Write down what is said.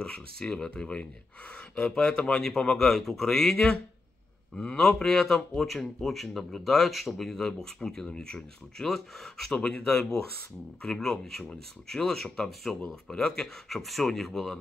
России в этой войне. Поэтому они помогают Украине, но при этом очень-очень наблюдают, чтобы, не дай бог, с Путиным ничего не случилось, чтобы, не дай бог, с Кремлем ничего не случилось, чтобы там все было в порядке, чтобы все у них было.